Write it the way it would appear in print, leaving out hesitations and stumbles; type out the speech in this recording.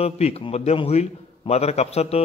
Peak मध्यम होईल, मात्र कापसात.